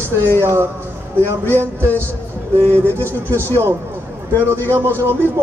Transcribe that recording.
De hambrientos, de desnutrición, pero digamos en el mismo